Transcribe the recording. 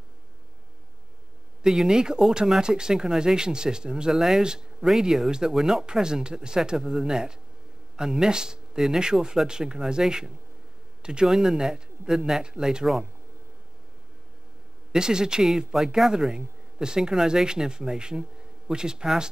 The unique automatic synchronization systems allows radios that were not present at the setup of the net and missed the initial flood synchronization to join the net later on. This is achieved by gathering the synchronization information, which is passed